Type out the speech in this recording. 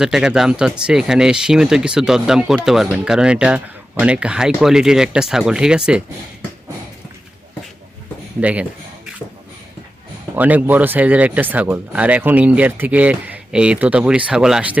টাকা দাম চাচ্ছে, এখানে সীমিত কিছু দরদাম করতে পারবেন, কারণ এটা অনেক হাই কোয়ালিটির একটা ছাগল, ঠিক আছে। দেখেন অনেক বড় সাইজের একটা ছাগল। আর এখন ইন্ডিয়ার থেকে এই তোতাপুরি ছাগল আসতে।